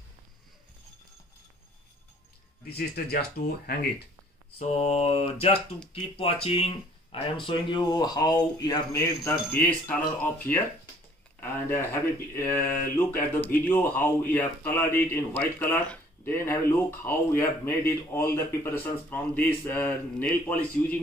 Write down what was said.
This is the just to hang it. So just to keep watching, I am showing you how you have made the base color of here, and have a look at the video how we have colored it in white color. Then have a look how we have made it, all the preparations from this nail polish using.